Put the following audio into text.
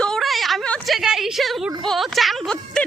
দৌড়াই, আমি হচ্ছে গায়ে এসে উঠবো চান করতে।